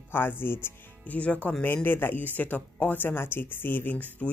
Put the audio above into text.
Deposit. It is recommended that you set up automatic savings to